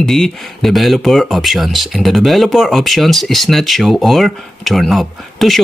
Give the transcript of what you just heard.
The developer options, and the developer options is not show or turn off. To show